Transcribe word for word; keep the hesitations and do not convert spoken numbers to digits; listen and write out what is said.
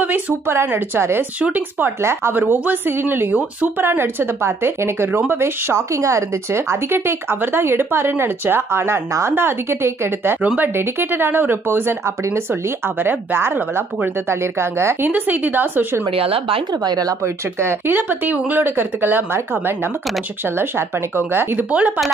ரொம்பவே சூப்பரா நடிச்சாரு. ஷூட்டிங் ஸ்பாட்ல அவர் ஒவ்வொரு சீன்லயும் சூப்பரா நடிச்சதை பார்த்து எனக்கு ரொம்பவே ஷாக்கிங்கா இருந்துச்சு. அதிக டேக் அவர் தான் எடுப்பாருன்னு நினைச்சேன், ஆனா நான் தான் அதிக டேக் எடுத்தேன். ரொம்ப டெடிகேட்டடான ஒரு பர்சன் அப்படின்னு சொல்லி அவரை வேற லெவலா புகழ்ந்து தள்ளியிருக்காங்க. இந்த செய்தி தான் சோசியல் மீடியால பயங்கர வைரலா போயிட்டு இருக்கு. இத பத்தி உங்களோட கருத்துக்களை மறக்காம நம்ம கமெண்ட் செக்ஷன்ல ஷேர் பண்ணிக்கோங்க. இது போல பல